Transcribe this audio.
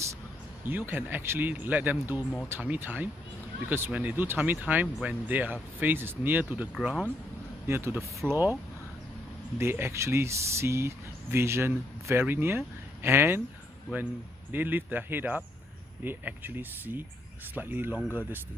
You can actually let them do more tummy time, because when they do tummy time, when their face is near to the ground, near to the floor, they actually see vision very near, and when they lift their head up, they actually see slightly longer distance.